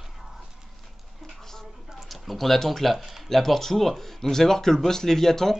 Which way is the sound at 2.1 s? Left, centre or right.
Centre.